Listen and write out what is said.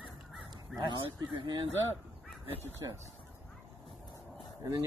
Nice. And always keep your hands up at your chest. And then